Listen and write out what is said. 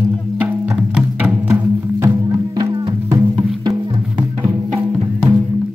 (no speech)